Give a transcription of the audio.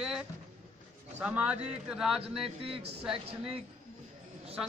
सामाजिक, राजनीतिक, शैक्षणिक।